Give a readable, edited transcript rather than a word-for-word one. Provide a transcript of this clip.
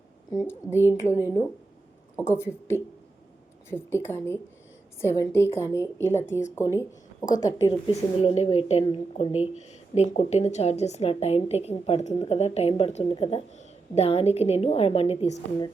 దీంట్లో నేను ఒక 50 కానీ 70 కానీ ఇలా తీసుకొని ఒక 30 రూపీస్ ఇందులోనే పెట్టాను అనుకోండి. నేను కుట్టిన ఛార్జెస్ నా టైం టేకింగ్ పడుతుంది కదా, టైం పడుతుంది కదా, దానికి నేను ఆ మనీ తీసుకున్నట్టు.